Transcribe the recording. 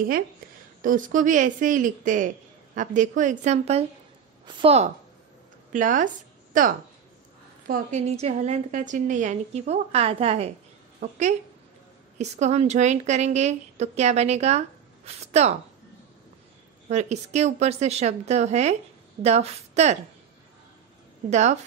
है तो उसको भी ऐसे ही लिखते हैं। आप देखो एग्जाम्पल, फ प्लस त, फ के नीचे हलंत का चिन्ह यानी कि वो आधा है। ओके, इसको हम ज्वाइंट करेंगे तो क्या बनेगा? फ्त। और इसके ऊपर से शब्द है दफ्तर, दफ।